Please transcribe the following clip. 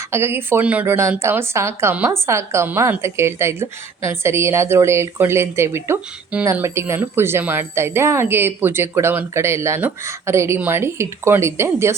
ಹಾಗಾಗಿ ಫೋನ್ ನೋಡೋಣ ಅಂತ ಅವ ಸಾಕಮ್ಮ ಸಾಕಮ್ಮ ಅಂತ ಕೇಳ್ತಾಯಿದ್ಲು. ನಾನು ಸರಿ ಏನಾದರೂ ಅವಳು ಹೇಳ್ಕೊಂಡ್ಲಿ ಅಂತ ಹೇಳ್ಬಿಟ್ಟು ನನ್ನ ಮಟ್ಟಿಗೆ ನಾನು ಪೂಜೆ ಮಾಡ್ತಾಯಿದ್ದೆ. ಹಾಗೆ ಪೂಜೆ ಕೂಡ ಒಂದು ಕಡೆ ಎಲ್ಲನೂ ರೆಡಿ ಮಾಡಿ ಇಟ್ಕೊಂಡಿದ್ದೆ.